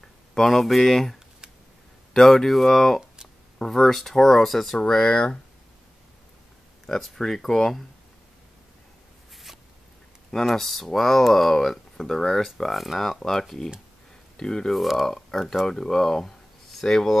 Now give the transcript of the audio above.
Bunnelby, Doduo, Reverse Tauros, that's a rare. That's pretty cool. And then a Swellow for the rare spot, not lucky. Doduo, or Doduo. Sableye.